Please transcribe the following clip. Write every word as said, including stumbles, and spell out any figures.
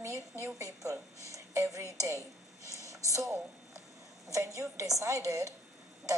Meet new people every day. So when you've decided that